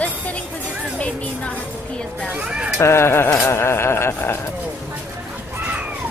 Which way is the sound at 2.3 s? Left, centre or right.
Centre.